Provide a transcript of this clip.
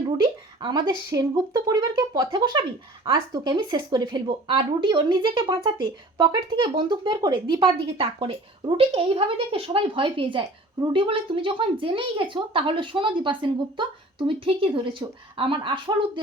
Rudi, আমাদের সেনগুপ্ত পরিবারকে পথে বসাবি? আজ তোকে আমি শেষ করে ফেলবো। আর রুডিও নিজেকে বাঁচাতে পকেট থেকে বন্দুক বের করে দীপার দিকে তাক করে। রুডিকে এইভাবে দেখে সবাই ভয় পেয়ে যায়। রুডি বলে, তুমি যখন জেনেই গেছো তাহলে শোনো দীপা সেনগুপ্ত, তুমি ঠিকই ধরেছো। আমার আসল উদ্দেশ্য।